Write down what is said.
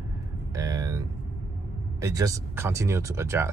And it just continued to adjust.